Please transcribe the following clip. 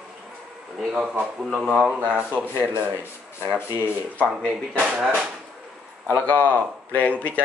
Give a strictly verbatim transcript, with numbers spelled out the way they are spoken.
วันนี้ก็ขอบคุณน้องๆนะฮะทั่วประเทศเลยนะครับที่ฟังเพลงพี่แจ็คนะฮะ แล้วก็เพลงพี่แจ็ค